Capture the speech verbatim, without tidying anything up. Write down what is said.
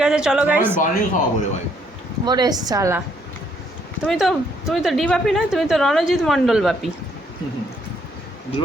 আছে, চলো গাইস। বানিয়ে খাওয়া বলে ভাই। ওরে শালা, তুমি তো তুমি তো ডি বাপি নয়, তুমি তো রণজিৎ মণ্ডল বাপি।